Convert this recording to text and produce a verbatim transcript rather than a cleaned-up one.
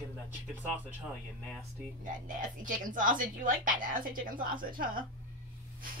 Getting that chicken sausage, huh? You nasty. That nasty chicken sausage. You like that nasty chicken sausage, huh?